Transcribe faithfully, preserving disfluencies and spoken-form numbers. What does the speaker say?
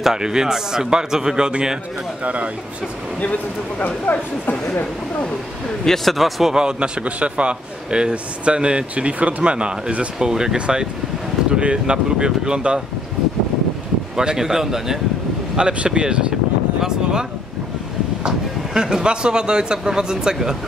Gitary, więc Tak, tak. bardzo wygodnie. Gitara i to wszystko. Nie wiem, co tu pokazać. Daj wszystko, najlepiej, od razu. Jeszcze dwa słowa od naszego szefa y, sceny, czyli frontmana zespołu Reggaeside, który na próbie wygląda właśnie Jak wygląda, nie? Tak. Ale przebierze się. Dwa słowa? Dwa słowa do ojca prowadzącego.